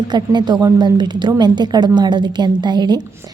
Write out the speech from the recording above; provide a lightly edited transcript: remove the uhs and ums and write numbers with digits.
ಕಟ್ಟನೆ ತೊಗೊಂಡು ಬಂದುಬಿಟ್ಟಿದ್ರು ಮೆಂತ್ಯ ಕಡುಬು ಮಾಡೋದಕ್ಕೆ ಅಂತ ಹೇಳಿ.